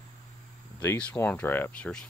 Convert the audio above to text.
These swarm traps, there's